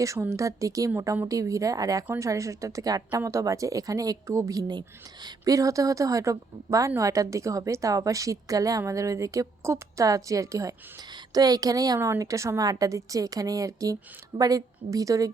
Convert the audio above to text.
সন্ধ্যার দিকেই মোটামুটি ভিড় হয়, আর এখন 7:30 থেকে 8টা মতো বাজে, এখানে একটুও ভিড় নেই। ভিড় হতে হতে হয়তো বা 9টার দিকে হবে, তাও আবার শীতকালে আমাদের ওইদিকে খুব তাড়াতাড়ি আর কি হয়। তো এইখানেই আমরা অনেকটা সময় আড্ডা দিচ্ছি, এখানেই আর কি বাড়ির ভিতরে।